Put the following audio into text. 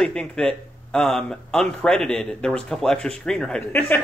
Think that uncredited, there was a couple extra screenwriters.